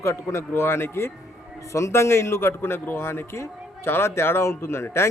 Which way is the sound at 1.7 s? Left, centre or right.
Left.